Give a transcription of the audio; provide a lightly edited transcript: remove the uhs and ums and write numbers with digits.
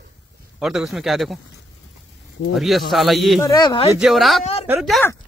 और देखो इसमें क्या है, देखो। और ये साला ये अरे भाई ये जेवरात, रुक जा।